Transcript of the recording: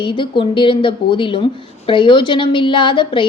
செய்து கொண்டிருந்த போதிலும் பிரயோஜனமில்லாத.